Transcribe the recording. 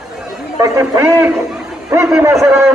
একটি বিগ প্রীতি ম্যাচের।